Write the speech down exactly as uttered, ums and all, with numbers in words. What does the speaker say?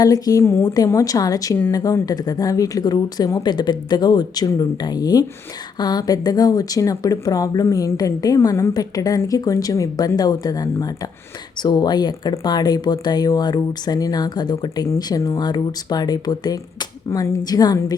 వాళ్ళకి మూతేమో చాలా చిన్నగా ఉంటుంది కదా, వీటికి రూట్స్ ఏమో పెద్ద పెద్దగా వచ్చి ఉంటాయి. ఆ పెద్దగా వచ్చినప్పుడు ప్రాబ్లం ఏంటంటే మనం పెట్టడానికి కొంచెం ఇబ్బంది అవుతుంది అనమాట. సో అవి ఎక్కడ పాడైపోతాయో ఆ రూట్స్ అని నాకు అదొక టెన్షను. ఆ రూట్స్ పాడైపోతే మంచిగా అనిపి.